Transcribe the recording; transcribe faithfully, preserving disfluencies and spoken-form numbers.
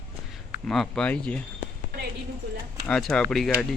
માપા આવી ગયા. આ છે આપણી ગાડી.